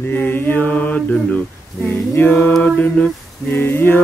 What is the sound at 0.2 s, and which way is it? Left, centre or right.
Mantra, left.